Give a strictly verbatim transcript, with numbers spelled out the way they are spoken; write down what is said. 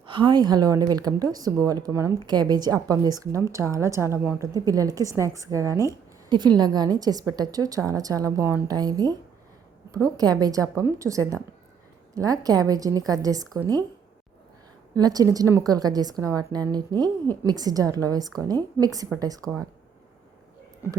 Hi hello అండి, welcome to Subbu. ఇప్పుడు మనం క్యాబేజీ అప్పం చేసుకుంటాం. చాలా చాలా బాగుంటుంది. పిల్లలకి స్నాక్స్గా కానీ టిఫిన్లా కానీ చేసి పెట్టచ్చు. చాలా చాలా బాగుంటాయి ఇవి. ఇప్పుడు క్యాబేజీ అప్పం చూసేద్దాం. ఇలా క్యాబేజీని కట్ చేసుకొని ఇలా చిన్న చిన్న ముక్కలు కట్ చేసుకున్న వాటిని అన్నిటిని మిక్సీ జార్లో వేసుకొని మిక్సీ పట్టేసుకోవాలి. ఇప్పుడు.